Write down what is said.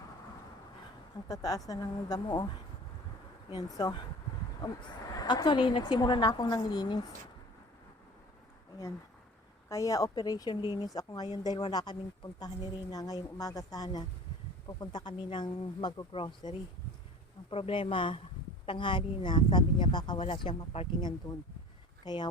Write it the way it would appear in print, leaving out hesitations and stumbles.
Ang tataas na ng damo, oh. Yan, so, actually, nagsimula na akong nang linis. Ayan. Kaya operation linis ako ngayon dahil wala kaming puntahan ni Rina ngayong umaga sana. Pupunta kami ng mag-grocery. Ang problema, tanghali na, sabi niya baka wala siyang maparkingan doon. Kaya